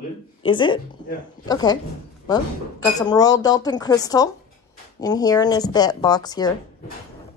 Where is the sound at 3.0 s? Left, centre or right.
Centre.